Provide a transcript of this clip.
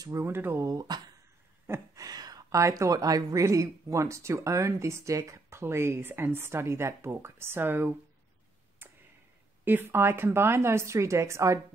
Ruined it all. I thought, I really want to own this deck, please, and study that book. So if I combine those three decks, I